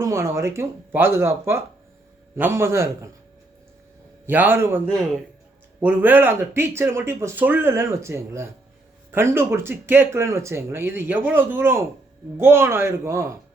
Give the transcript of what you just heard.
கூடுமான வரைக்கும் பாதுகாப்பாக நம்ம தான் இருக்கணும். யாரும் வந்து ஒரு வேளை அந்த டீச்சரை மட்டும் இப்போ சொல்லலைன்னு வச்சுங்களேன், கண்டுபிடிச்சி கேட்கலன்னு வச்சுங்களேன், இது எவ்வளோ தூரம் கோன் ஆயிருக்கும்.